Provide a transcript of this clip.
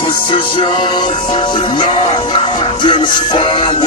Position. If not, then it's fine.